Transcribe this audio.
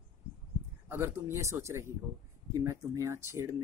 अगर तुम ये सोच रही हो कि मैं तुम्हें यहाँ छेड़ने।